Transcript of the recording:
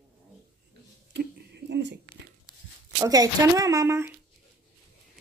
Let me see. Okay, turn around, Mama.